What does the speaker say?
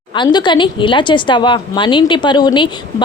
అందుకని ఇలా చేస్తావా? మనింటి పరువుని